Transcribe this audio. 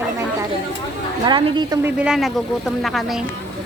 Elementary. Marami ditong bibilan, nagugutom na kami.